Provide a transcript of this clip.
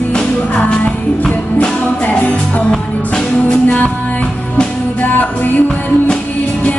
You, I couldn't help it. I wanted you and I knew that we would meet again.